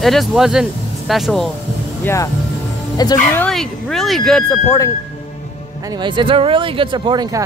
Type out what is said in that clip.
It just wasn't special. Yeah. It's a really, really good supporting... Anyways, it's a really good supporting cast.